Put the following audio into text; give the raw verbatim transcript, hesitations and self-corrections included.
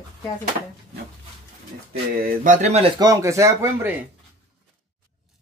¿Qué hace usted? No. Este, va a traerme la escoba aunque sea, pues, hombre.